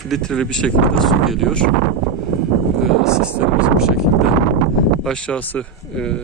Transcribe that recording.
Filtreli bir şekilde su geliyor. Sistemimiz bu şekilde. Aşağısı.